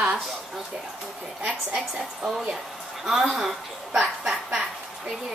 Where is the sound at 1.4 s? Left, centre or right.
Right.